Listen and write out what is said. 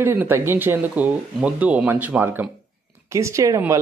ఒత్తిడిని తగ్గించేందుకు ముద్దు ఓ మంచి మార్గం. కిస్ చేయడం వల్ల.